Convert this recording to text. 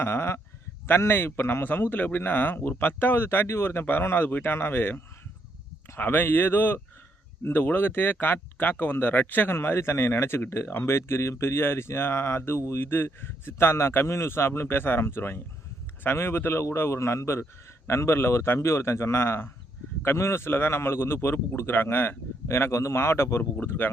தன்னை இப்போ நம்ம சமூகத்தில் எப்படின்னா, ஒரு 10வது தாண்டி ஒருத்தன் 11வது போயிட்டானாவே அவன் ஏதோ இந்த உலகத்தையே காக்க வந்த ரட்சகன் மாதிரி தன்னை நினச்சிக்கிட்டு அம்பேத்கரியும் பெரியாரிசியும் அது இது சித்தாந்தம் கம்யூனிசம் அப்படின்னு பேச ஆரம்பிச்சிருவாங்க. சமீபத்தில் கூட ஒரு நண்பரில் ஒரு தம்பி ஒருத்தன் சொன்னால், கம்யூனிஸ்டில் தான் நம்மளுக்கு வந்து பொறுப்பு கொடுக்குறாங்க, எனக்கு வந்து மாவட்ட பொறுப்பு கொடுத்துருக்காங்க.